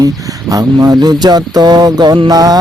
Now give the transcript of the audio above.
আমার যত গোনা।